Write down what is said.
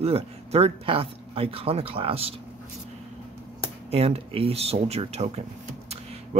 Third Path Iconoclast, and a soldier token.